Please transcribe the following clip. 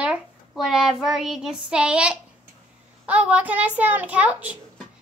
Whatever, you can say it. Oh, well, can I sit on the couch?